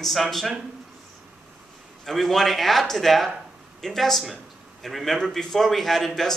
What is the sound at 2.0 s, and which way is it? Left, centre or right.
Speech, centre.